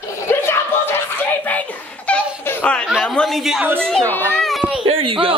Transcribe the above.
This apple's escaping! All right, ma'am, let me get you a straw. Here you go.